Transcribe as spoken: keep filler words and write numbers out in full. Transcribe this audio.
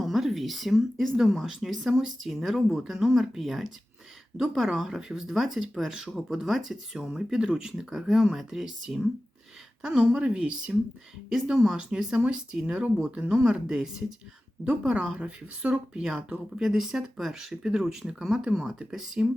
Номер вісім із домашньої самостійної роботи номер п'ять до параграфів з двадцять першого по двадцять сьомий підручника «Геометрія сім» та номер вісім із домашньої самостійної роботи номер десять до параграфів з сорок п'ятого по п'ятдесят перший підручника «Математика сім».